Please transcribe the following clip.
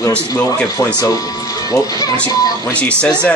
We won't get points. So, well, when she says that.